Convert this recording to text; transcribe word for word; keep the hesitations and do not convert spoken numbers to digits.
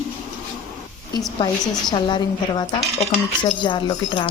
ఈ స్పైసెస్ చల్లారిన తర్వాత ఒక మిక్సర్ జార్లోకి ట్రాన్స్.